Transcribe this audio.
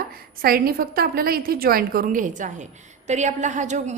साईडनी फक्त आपल्याला इथे जॉईंट करून घ्यायचा आहे. तरी आपला हा जो